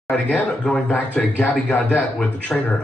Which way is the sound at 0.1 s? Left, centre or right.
Left.